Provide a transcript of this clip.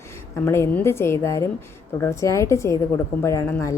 നമ്മൾ എന്ത് ചെയ്താലും തുടർച്ചയായിട്ട് ചെയ്ത് കൊടുക്കുമ്പോഴാണ് നല്ല.